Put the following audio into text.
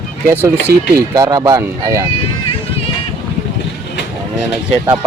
Quezon City Caravan. Ayan. Ayan, nag-set up.